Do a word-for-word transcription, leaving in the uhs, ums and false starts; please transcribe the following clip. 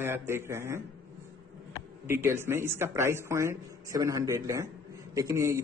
आप देख रहे हैं डिटेल्स में। इसका price point seven hundred है, लेकिन ये।